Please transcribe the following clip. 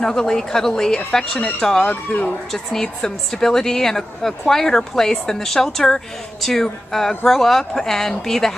Snuggly, cuddly, affectionate dog who just needs some stability and a quieter place than the shelter to grow up and be the